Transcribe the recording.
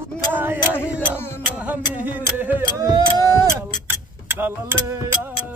আইলাম আমি রে দালালে।